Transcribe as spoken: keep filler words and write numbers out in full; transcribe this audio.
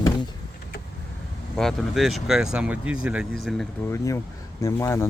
Багато людей шукає саме дизеля, дизельних двигунів немає. На